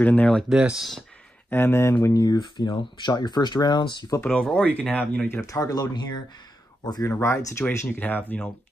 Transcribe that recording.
In there like this. And then when you've, you know, shot your first rounds, you flip it over, or you can have, you know, you can have target load in here, or if you're in a ride situation, you could have, you know,